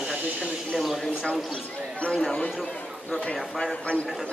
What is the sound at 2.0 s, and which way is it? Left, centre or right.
Speech, left.